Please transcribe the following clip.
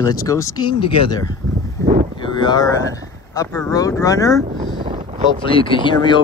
Let's go skiing together. Here we are at Upper Roadrunner. Hopefully you can hear me.